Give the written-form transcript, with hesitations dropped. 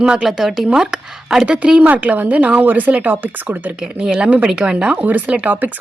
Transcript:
மார்க்கில் 30 மார்க். அடுத்து 3 மார்க்கில் வந்து நான் ஒரு சில டாபிக்ஸ் கொடுத்துருக்கேன். நீ எல்லாமே படிக்க வேண்டாம், ஒரு சில டாபிக்ஸ்.